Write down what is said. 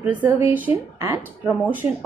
Preservation and promotion.